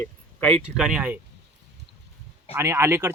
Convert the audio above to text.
काही ठिकाणी आहे आणि अलीकडच्या.